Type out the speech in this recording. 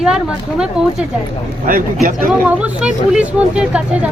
মাধ্যমে পৌঁছে যায় এবং অবশ্যই পুলিশ মন্ত্রীর কাছে।